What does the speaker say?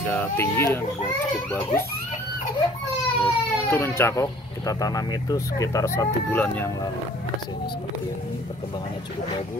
Sudah tinggi dan sudah cukup bagus. Turun cangkok, kita tanam itu sekitar 1 bulan yang lalu. Hasilnya seperti ini, perkembangannya cukup bagus.